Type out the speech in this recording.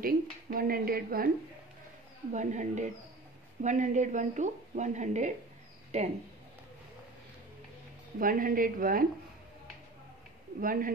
101, 100, 101 to 110. 101, 100.